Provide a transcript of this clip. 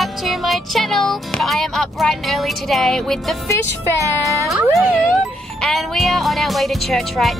To my channel. I am up bright and early today with the Fish Fam. Woo! And we are on our way to church right